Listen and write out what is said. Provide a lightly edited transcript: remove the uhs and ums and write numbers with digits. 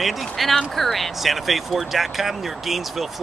Andy. And I'm Corinne. SantaFeFord.com near Gainesville, Florida.